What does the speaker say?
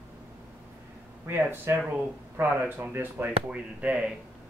We have several products on display for you today.